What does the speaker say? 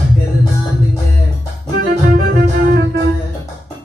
நானுங்க, இந்த நம்பர் தானுங்க.